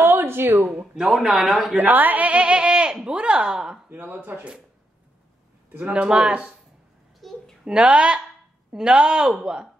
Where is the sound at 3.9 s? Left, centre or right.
Right.